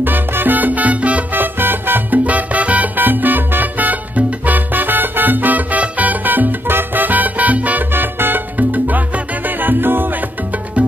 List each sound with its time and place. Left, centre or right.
0.0 s salsa music: right
1.3 s salsa music: right
4.5 s music: right
7.9 s salsa music: right
9.6 s music: right